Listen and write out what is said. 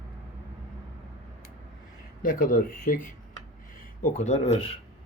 Ne kadar çiçek o kadar öz.